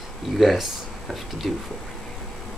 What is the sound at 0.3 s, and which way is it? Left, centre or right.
A man's voice, centre.